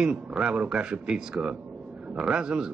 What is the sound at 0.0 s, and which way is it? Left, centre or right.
A man's voice, centre.